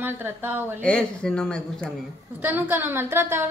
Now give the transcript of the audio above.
Maltratado, abuelita. Eso sí no me gusta a mí. Usted nunca nos maltrata, ¿verdad?